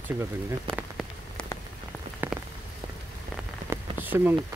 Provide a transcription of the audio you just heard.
거든요. 심은.